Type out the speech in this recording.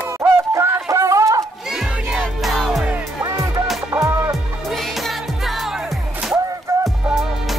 What kind of power? Union power! We got the power! We got the power! We got the power!